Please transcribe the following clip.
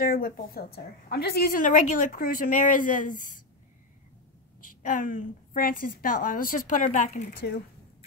Whipple filter. I'm just using the regular Cruz Ramirez's Francis Beltline. Let's just put her back into two.